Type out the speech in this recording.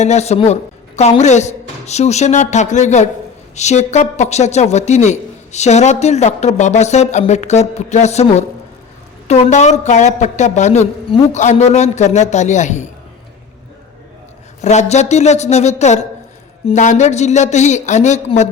कार्यालयासमोर काँग्रेस, शिवसेना ठाकरे गट, शेकाप पक्षाच्या वतीने शहरातील डॉक्टर बाबासाहेब आंबेडकर पुतळ्यासमोर तोंडावर काळ्या पट्ट्या बांधून मूक आंदोलन करण्यात आले आहे. राज्यातीलच नव्हे तर नांदेड जिल्ह्यातही अनेक.